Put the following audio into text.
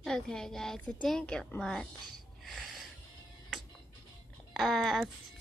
Okay guys, I didn't get much. I